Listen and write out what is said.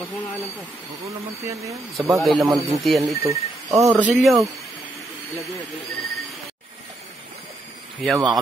Oo, laman tiyan yan. Sa bagay, laman din tiyan ito. Oh, Rosilio. Yan mga.